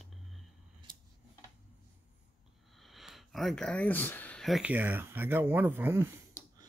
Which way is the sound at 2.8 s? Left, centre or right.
Centre.